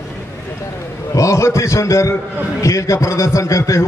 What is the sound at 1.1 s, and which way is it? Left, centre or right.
A man's voice, left.